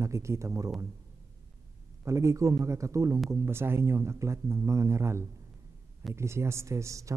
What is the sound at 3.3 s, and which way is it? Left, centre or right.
Speech, right.